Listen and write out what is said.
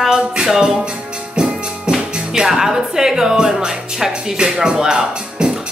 So yeah, I would say go and like check DJ Grumble out.